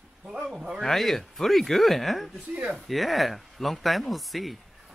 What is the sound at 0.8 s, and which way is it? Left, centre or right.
Speech, centre.